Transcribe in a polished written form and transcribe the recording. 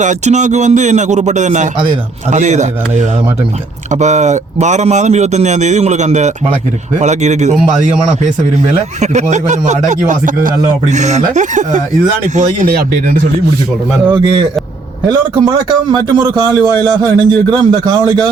அர்ச்சுனாவுக்கு வந்து என்ன கூறப்பட்டது என்ன? அதேதான், அதேதான், மாற்றம் இல்லை. அப்ப வார மாதம் 25ஆம் தேதி உங்களுக்கு அந்த வழக்கு இருக்குது. வழக்கு இருக்குது. ரொம்ப அதிகமா நான் பேச விரும்பல, இப்போதைக்கு கொஞ்சம் அடக்கி வாசிக்கிறது நல்ல அப்படின்றதால இதுதான் இப்போதைக்கு இந்த அப்டேட் சொல்லி முடிச்சுக்கொள்றோம். ஓகே, எல்லோருக்கும் வணக்கம். மற்றும் ஒரு காணொலி வாயிலாக இணைஞ்சிருக்கிறோம். இந்த காணொலிக்காக.